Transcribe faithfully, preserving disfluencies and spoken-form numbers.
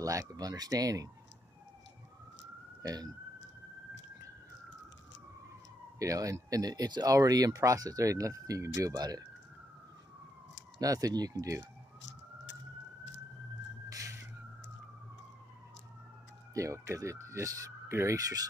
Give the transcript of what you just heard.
Lack of understanding. And, you know, and, and it's already in process. There ain't nothing you can do about it. Nothing you can do. You know, 'cause it just brace yourself.